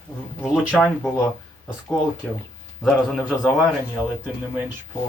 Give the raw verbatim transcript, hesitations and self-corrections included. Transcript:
Влучань було, осколків. Зараз вони вже заварені, але тим не менш по.